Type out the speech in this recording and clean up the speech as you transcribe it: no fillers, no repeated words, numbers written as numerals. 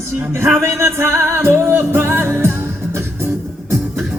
I'm having the time of my life.